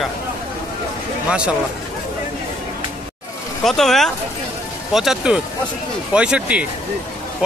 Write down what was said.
মাশাআল্লাহ। কত ভাইয়া? 75, 65।